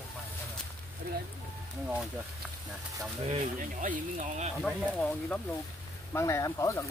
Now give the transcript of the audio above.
Nó ngon chưa? Nè, cầm đi. Nhỏ nhỏ gì mới ngon á. Nó ngon dữ lắm luôn. Măng này em khỏi cần.